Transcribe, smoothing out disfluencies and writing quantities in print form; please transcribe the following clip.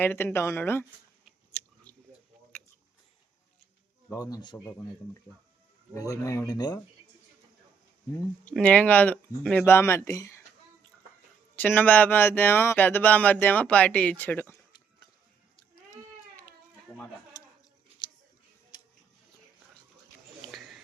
బయట తింటా ఉన్నాడు. బాగుందండి, సూపర్ ఉంది అయితే మటుకు. నిజంగా ఉండింది. ఏం కాదు, మీ బామర్ది, చిన్న బామర్ది ఏమో, పెద్ద బామర్ది ఏమో పార్టీ ఇచ్చాడు. ఒక మాట.